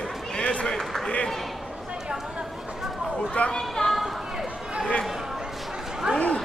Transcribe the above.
Eso es, bien. Ajusta. Bien.